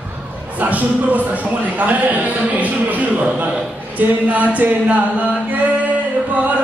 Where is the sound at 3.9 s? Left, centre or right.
Right.